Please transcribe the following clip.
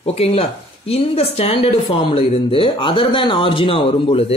ஓகேங்களா? இந்த ஸ்டாண்டர்டு ஃபார்ம்ல இருந்து அதர் தேன் ஆரிஜினா வரும் பொழுது.